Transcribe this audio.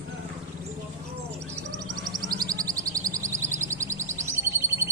(no speech)